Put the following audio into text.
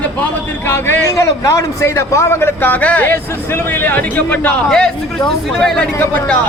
பாவத்திற்காக, நீங்களும் நானும் செய்த பாவங்களுக்காக இயேசு சிலுவையிலே அடிக்கப்பட்டார். இயேசு கிறிஸ்து சிலுவையில் அடிக்கப்பட்டார்.